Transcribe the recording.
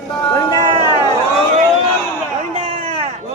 Govinda! Govinda!